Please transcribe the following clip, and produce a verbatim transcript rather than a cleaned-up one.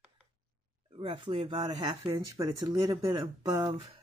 roughly about a half inch, but it's a little bit above.